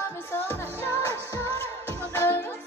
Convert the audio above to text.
Về sau này.